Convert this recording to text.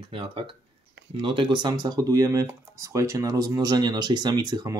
Piękny atak. No tego samca hodujemy, słuchajcie, na rozmnożenie naszej samicy hamowej.